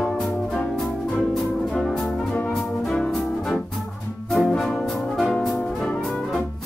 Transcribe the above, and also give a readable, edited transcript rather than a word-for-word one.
(no speech)